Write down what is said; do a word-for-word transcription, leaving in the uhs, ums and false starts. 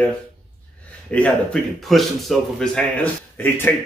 He had to freaking push himself with his hands. He taped.